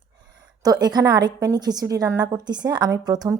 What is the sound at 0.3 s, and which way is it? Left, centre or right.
A woman's voice, centre.